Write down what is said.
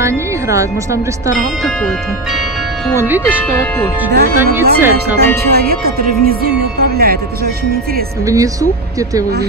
Они играют, может, там ресторан какой-то. Вон, видишь, колокольчик? это Да, но не церковь. главное, что там человек, который внизу ими управляет. Это же очень интересно. Внизу, где ты его видишь?